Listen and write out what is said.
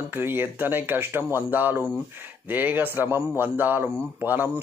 எத்தனை கஷ்டம் வந்தாலும், தேக சிரமம் வந்தாலும், பணம்.